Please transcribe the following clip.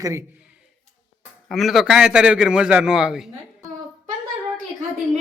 કરી. અમને તો કાંઈ તારે વગર મજા ન આવી. 15 રોટલી ખાધી.